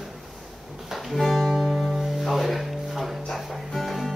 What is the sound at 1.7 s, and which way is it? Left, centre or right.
Music, centre.